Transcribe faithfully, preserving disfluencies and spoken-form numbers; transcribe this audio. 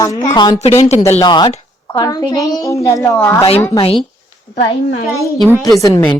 Confident in the Lord Confident in the Lord by my by my imprisonment.